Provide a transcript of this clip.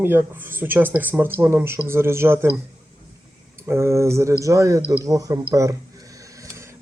Як в сучасних смартфонах, щоб заряджати, заряджає до 2 ампер.